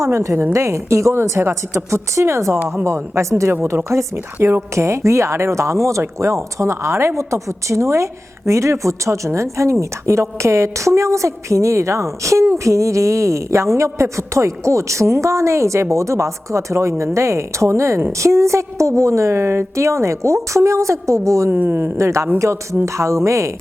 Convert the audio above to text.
하면 되는데 이거는 제가 직접 붙이면서 한번 말씀드려보도록 하겠습니다. 이렇게 위아래로 나누어져 있고요. 저는 아래부터 붙인 후에 위를 붙여주는 편입니다. 이렇게 투명색 비닐이랑 흰 비닐이 양옆에 붙어 있고 중간에 이제 머드 마스크가 들어있는데 저는 흰색 부분을 떼어내고 투명색 부분을 남겨둔 다음에